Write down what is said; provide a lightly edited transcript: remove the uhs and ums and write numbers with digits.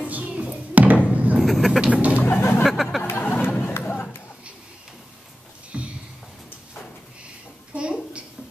Punkt.